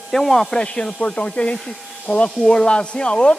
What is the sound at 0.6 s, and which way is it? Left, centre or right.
Speech, centre.